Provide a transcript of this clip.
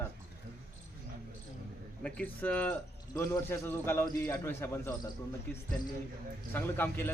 नक्कीच 2 वर्षाचा जो कालावधी आठवले साहेबांचा होता, तो नक्कीच त्यांनी चांगलं काम केलं.